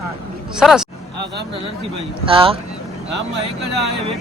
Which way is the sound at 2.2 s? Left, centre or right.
Centre.